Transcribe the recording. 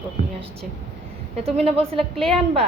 নিয়ে আসছে। তুমি না বলছিলে ক্লে আনবা?